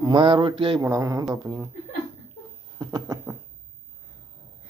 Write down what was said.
मैं रोटियां ही बनाऊंगा तो अपनी।